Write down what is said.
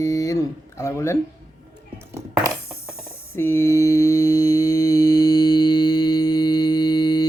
আবার বললেন সিন।